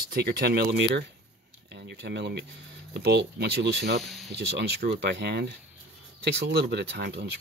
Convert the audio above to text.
Take your 10 millimeter and your 10 millimeter, the bolt, once you loosen up, you just unscrew it by hand. It takes a little bit of time to unscrew.